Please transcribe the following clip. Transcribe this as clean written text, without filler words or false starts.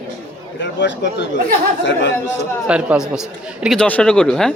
এটার বয়স কত হইব? 4-5 বছর। 4-5 বছর। এটা কি যশোরের গরু? হ্যাঁ।